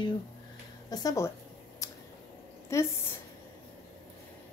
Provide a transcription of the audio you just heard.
You assemble it. This